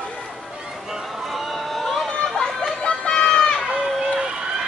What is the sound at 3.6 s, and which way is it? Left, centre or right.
Run, centre.